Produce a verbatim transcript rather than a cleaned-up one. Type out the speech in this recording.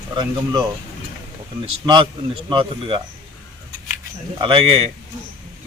రంగంలో ఒక నిష్ణా నిష్ణాతులుగా అలాగే.